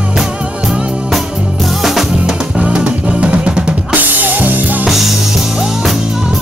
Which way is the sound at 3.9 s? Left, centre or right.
Right.